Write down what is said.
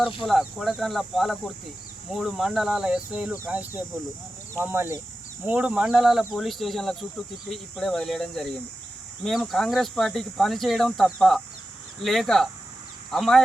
కొడకండ్ల, పాలకుర్తి 3 మండలాల ఎస్ఐలు, కానిస్టేబుల్ మమ్మల్ని 3 మండలాల పోలీస్ స్టేషన్ల చుట్టూ తిప్పి ఇప్పుడే వదిలేయడం జరిగింది. మేము కాంగ్రెస్ పార్టీకి పనిచేయడం తప్ప లేక.